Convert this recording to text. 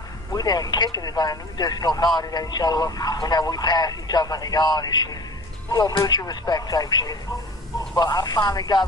We didn't kick it or nothing. We just, you know, nodded at each other whenever we passed each other in the yard and shit. Mutual respect type shit. But I finally got